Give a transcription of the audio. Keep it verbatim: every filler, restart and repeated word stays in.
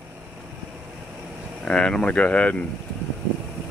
And I'm gonna go ahead and